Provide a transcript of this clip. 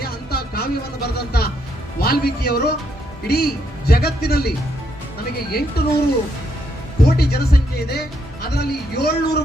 ಅಂತ ಕಾವ್ಯವನ್ನು ಬರೆದಂತ ವಾಲ್ಮೀಕಿಯವರು ಇಡೀ ಜಗತ್ತಿನಲ್ಲಿ ನಮಗೆ 800 ಕೋಟಿ ಜನಸಂಖ್ಯೆ ಇದೆ, ಅದರಲ್ಲಿ 700.